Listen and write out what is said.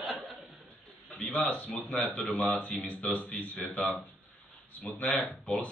Bývá smutné to domácí mistrovství světa. Smutné jak